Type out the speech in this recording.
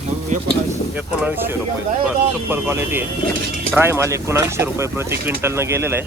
1900. 1900 रुपये. बरं, super quality आहे. ड्राय माल 1900 रुपये प्रति क्विंटलनं गेलेला आहे.